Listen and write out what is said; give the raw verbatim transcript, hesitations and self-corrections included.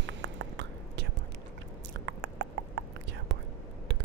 Yeah, boy. Yeah, boy.